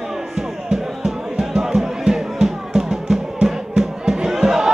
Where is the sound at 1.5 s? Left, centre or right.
Centre.